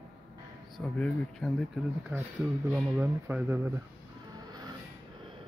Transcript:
Sabiha Gökçen'de kredi kartı uygulamalarının faydaları.